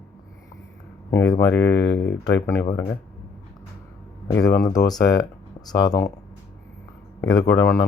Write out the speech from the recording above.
நீங்கள் இது மாதிரி ட்ரை பண்ணி பாருங்கள். இது வந்து தோசை, சாதம், எது கூட வேணாலும்.